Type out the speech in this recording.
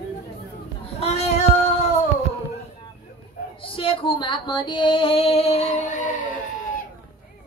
Ayo, sekou m ap mande.